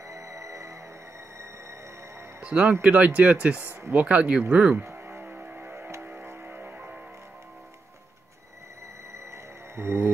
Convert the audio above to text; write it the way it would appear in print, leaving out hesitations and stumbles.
It's not a good idea to walk out your room.